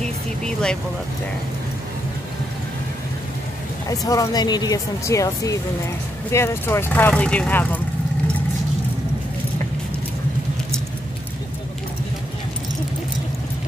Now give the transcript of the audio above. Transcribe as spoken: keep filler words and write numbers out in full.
T C B label up there. I told them they need to get some T L Cs in there. But the other stores probably do have them.